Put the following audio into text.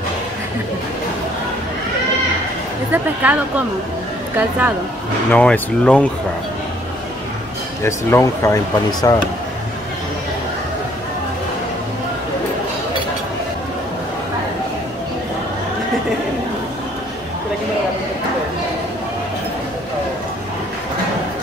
¿Este pescado cómo? ¿Calzado? No, es lonja. Es lonja empanizada.